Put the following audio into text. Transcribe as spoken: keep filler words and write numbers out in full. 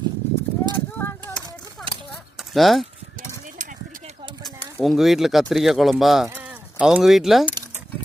ஆ, உங்கள் வீட்டில் கத்திரிக்காய் குழம்பா? அவங்க வீட்டில்?